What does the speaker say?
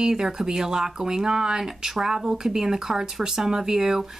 There could be a lot going on. Travel could be in the cards for some of you.